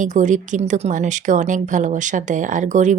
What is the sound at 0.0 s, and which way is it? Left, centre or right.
Speech, right.